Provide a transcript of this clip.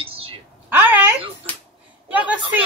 Alright. You have to see.